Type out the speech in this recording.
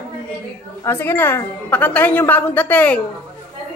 O, sige na. Pakantahin yung bagong dating.